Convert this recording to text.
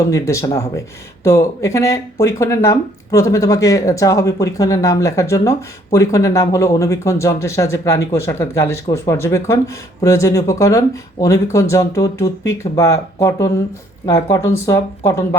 নির্দেশনা হবে। তো এখানে পরীক্ষণের নাম প্রথমে তোমাকে চাওয়া হবে পরীক্ষণের নাম লেখার জন্য। পরীক্ষণের নাম হলো অণুবীক্ষণ যন্ত্রের সাহায্যে প্রাণী কোষ অর্থাৎ গালিশ কোষ পর্যবেক্ষণ। প্রয়োজনীয় উপকরণ অণুবীক্ষণ যন্ত্র, টুথপিক বা কটন সোয়াব, কটন।